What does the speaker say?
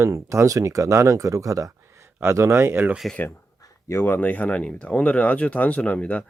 단수니까 나는 거룩하다. 아도나이 엘로헤헴, 여호와 너희 하나님이다. 오늘은 아주 단순합니다.